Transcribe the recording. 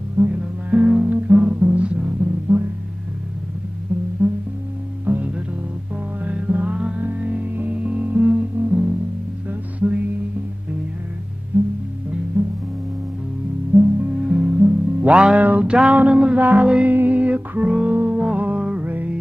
In a land called somewhere, a little boy lies asleep in the earth, while down in the valley a cruel war rages.